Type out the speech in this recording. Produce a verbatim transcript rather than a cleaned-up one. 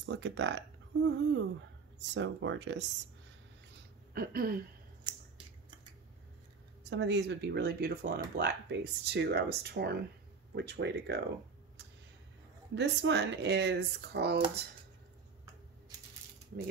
Look at that. Woohoo! So gorgeous. Some of these would be really beautiful on a black base too. I was torn which way to go. This one is called, let me